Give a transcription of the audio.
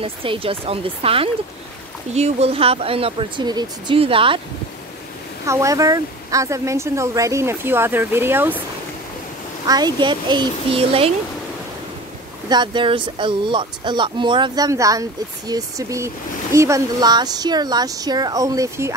To stay just on the sand, you will have an opportunity to do that. However, as I've mentioned already in a few other videos, I get a feeling that there's a lot more of them than it's used to be even last year. Last year, only a few